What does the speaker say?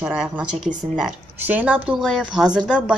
Ayağına çəkilsinlər. Hüseyn Abdullayev hazırda.